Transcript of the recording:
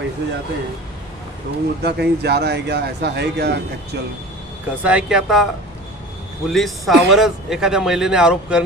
पैसे जाते हैं, तो वो मुद्दा कहीं जा रहा है क्या? ऐसा है क्या एक्चुअल? कसं आहे की आता पोलिसावरच एखाद्या महिलेने आरोप करणे.